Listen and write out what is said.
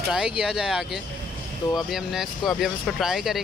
Try किया जाए आके। तो अभी हम इसको ट्राई करेंगे।